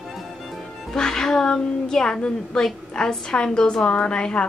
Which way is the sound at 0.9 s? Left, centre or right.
Centre.